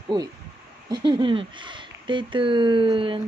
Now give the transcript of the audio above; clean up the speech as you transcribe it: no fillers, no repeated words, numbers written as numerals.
Uy. Dayton.